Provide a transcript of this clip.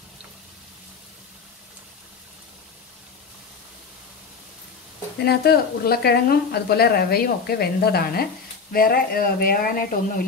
ഇതിനകത്ത് ഉരുളക്കിഴങ്ങും അതുപോലെ റവയും ഒക്കെ വെന്തതാണ്, വേറെ വേകാനായിട്ടൊന്നുമില്ല.